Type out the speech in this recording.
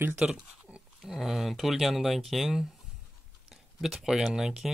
Filtr to'lganidan keyin, bitib qolgandan keyin.